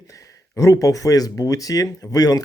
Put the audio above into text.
Група в Фейсбуці, вигонка.